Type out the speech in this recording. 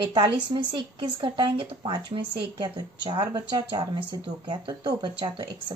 45 में से 21 घटाएंगे तो 5 में से 1 गया तो 4 बचा, 4 में से 2 गया तो 2 बचा, तो x।